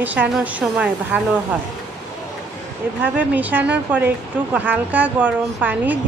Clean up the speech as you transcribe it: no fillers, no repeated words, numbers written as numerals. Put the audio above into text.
মেশানোর সময় ভালো হয়। এভাবে মেশানোর পরে একটু হালকা গরম পানি।